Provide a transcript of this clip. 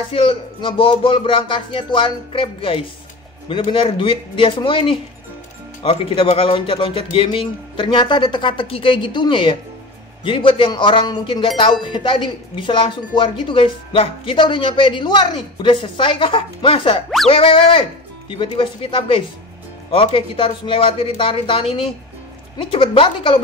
Ngebobol berangkasnya Tuan Krab guys. Bener-bener duit dia semua ini. Oke, kita bakal loncat-loncat gaming. Ternyata ada teka-teki kayak gitunya ya. Jadi buat yang orang mungkin nggak tahu kayak tadi bisa langsung keluar gitu guys. Nah, kita udah nyampe di luar nih. Udah selesai kah? Masa? Weh, weh, weh, weh. Tiba-tiba speed up guys. Oke, kita harus melewati rintangan-rintangan ini. Ini cepet banget nih kalau.